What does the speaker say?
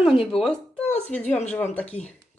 No nie było, to stwierdziłam, że Wam taki